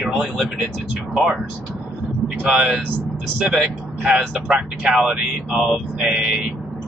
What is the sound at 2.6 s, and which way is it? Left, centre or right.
Speech, centre.